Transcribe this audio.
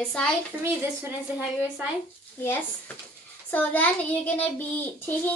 Side. For me, this one is the heavier side. Yes. So then you're gonna be taking